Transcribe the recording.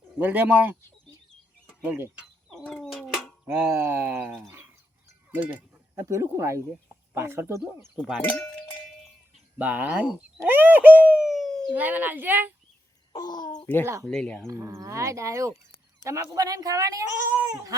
બોલ દે મોય, બોલ દે. હા, બોલ દે. આ પેલું કોણ આવ્યું છે પાછળ? તો જો તું ભારી બાય. લાય મને આલજે. લે. લાવ. લે લે. હા, ડાયો. તમાકુ બનાવીને ખાવાની હે?